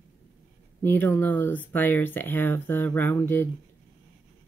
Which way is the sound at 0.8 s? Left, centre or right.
Centre.